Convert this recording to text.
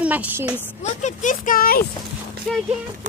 My shoes. Look at this, guys. They're dancing.